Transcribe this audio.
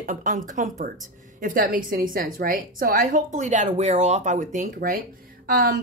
Of uncomfort, if that makes any sense, right? So I hopefully that'll wear off, I would think, right?